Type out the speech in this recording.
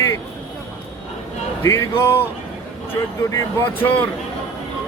দীর্ঘ 14টি বছর।